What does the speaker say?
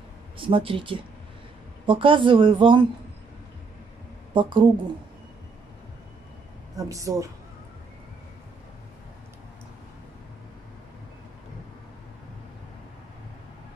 Смотрите, показываю вам по кругу обзор.